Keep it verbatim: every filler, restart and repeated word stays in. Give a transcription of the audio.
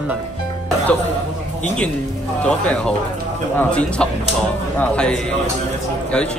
做演員做得非常好，剪輯唔錯，係有啲。